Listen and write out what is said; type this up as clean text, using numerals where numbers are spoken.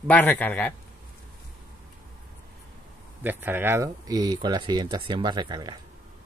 Va a recargar. Descargado, y con la siguiente acción va a recargar.